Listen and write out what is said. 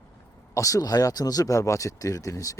Asıl hayatınızı berbat ettirdiniz.